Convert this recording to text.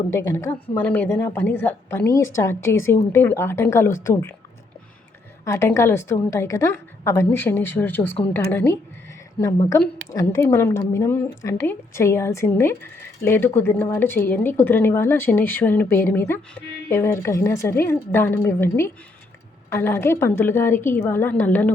ఉంటే కనుక మనం ఏదైనా పని స్టార్ట్ చేసి ఉంటే ఆటంకాలు వస్తూ ఉంటాయి కదా, అవన్నీ శనీశ్వరుడు చూసుకుంటాడని నమ్మకం. అంతే, మనం నమ్మినాం అంటే చేయాల్సిందే. లేదు కుదిరిన వాళ్ళు చేయండి, కుదరని వాళ్ళు శనీశ్వరుని పేరు మీద ఎవరికైనా సరే దానం ఇవ్వండి. అలాగే పంతులు గారికి ఇవాళ నల్ల.